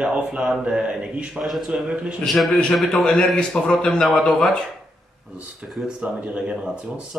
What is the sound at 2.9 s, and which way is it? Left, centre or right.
Speech, centre.